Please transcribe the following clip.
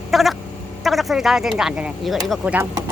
따그닥 따그닥 소리 나야 되는데 안 되네. 이거 고장.